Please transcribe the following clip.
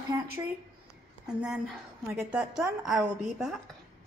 Pantry, and then when I get that done, I will be back.